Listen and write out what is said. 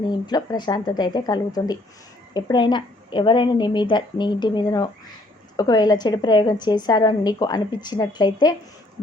నీ ఇంట్లో ప్రశాంతత అయితే కలుగుతుంది. ఎప్పుడైనా ఎవరైనా నీ మీద, నీ ఇంటి మీదనో ఒకవేళ చెడు ప్రయోగం చేశారు అని నీకు అనిపించినట్లయితే.